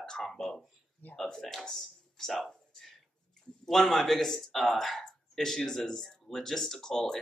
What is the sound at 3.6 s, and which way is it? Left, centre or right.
A man's voice, centre.